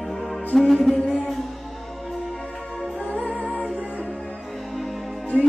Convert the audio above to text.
Jubilee.